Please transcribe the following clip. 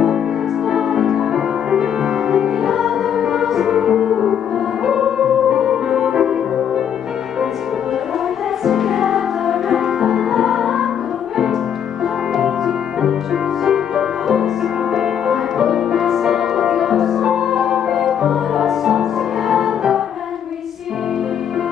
One goes la-di-da, and the other goes ooh, ah, ooh, ah, ooh. Let's put our heads together and collaborate. That means you put your song with my song. I put my song with your song. We put our songs together and we sing.